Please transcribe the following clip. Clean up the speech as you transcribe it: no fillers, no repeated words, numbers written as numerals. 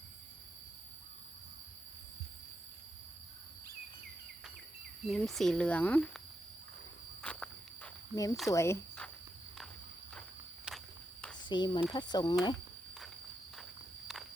เม้มสีเหลือง เม้มสวย สีเหมือนพระสงฆ์เลย